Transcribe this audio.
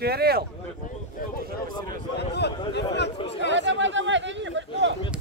Кирилл! Давай, давай, давай, дави, Фалько!